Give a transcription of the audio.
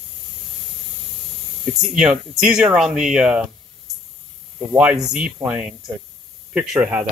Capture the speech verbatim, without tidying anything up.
It's, you know, it's easier on the, uh, the Y Z plane to picture how that.